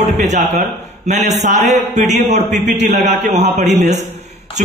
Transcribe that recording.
पे जाकर मैंने सारे पीडीएफ और पीपीटी लगा के वहां पर इमेज।